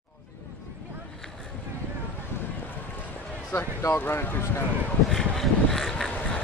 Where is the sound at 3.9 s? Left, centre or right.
Left.